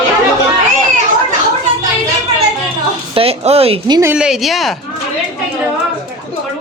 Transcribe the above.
ಓಯ್, ನೀನು ಇಲ್ಲೇ ಇದೆಯಾ?